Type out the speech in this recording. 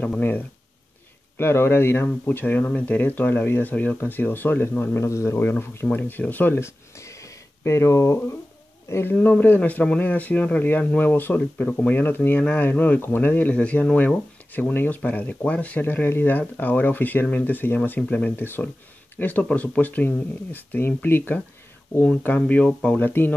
Moneda. Claro, ahora dirán, pucha, yo no me enteré, toda la vida he sabido que han sido soles, ¿no? Al menos desde el gobierno Fujimori han sido soles. Pero el nombre de nuestra moneda ha sido en realidad Nuevo Sol, pero como ya no tenía nada de nuevo y como nadie les decía nuevo, según ellos, para adecuarse a la realidad, ahora oficialmente se llama simplemente Sol. Esto, por supuesto, implica un cambio paulatino.